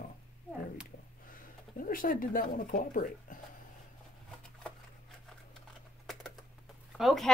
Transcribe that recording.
Yeah. There we go. The other side did not want to cooperate. Okay.